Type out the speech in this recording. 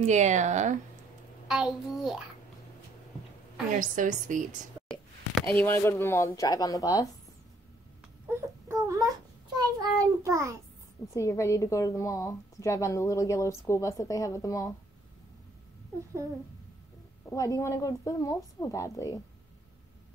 Yeah. Idea. You're so sweet. And you want to go to the mall to drive on the bus? Go drive on bus. So you're ready to go to the mall to drive on the little yellow school bus that they have at the mall? Mm-hmm. Why do you want to go to the mall so badly?